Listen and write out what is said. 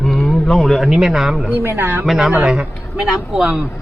ล่องเรืออันนี้แม่น้ำเหรอ นี่แม่น้ำ แม่น้ำอะไรฮะ แม่น้ำกวง